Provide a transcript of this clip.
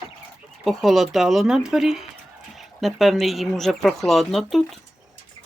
Похолодало на дворі. Напевне, їм уже прохладно тут.